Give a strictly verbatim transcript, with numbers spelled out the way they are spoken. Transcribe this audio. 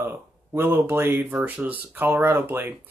Willow blade versus Colorado blade.